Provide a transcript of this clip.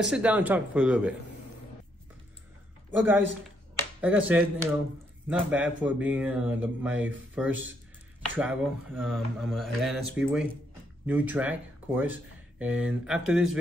Let's sit down and talk for a little bit. Well, guys, like I said, you know, not bad for being my first travel. I'm at Atlanta Speedway, new track, of course. And after this